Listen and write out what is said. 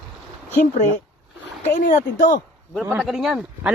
Siyempre, kainin natin to. Huwag na patagalin yan.